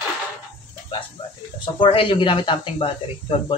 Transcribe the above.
Ibang klaseng battery ito. So 4L yung ginamit nating battery, 12 volt.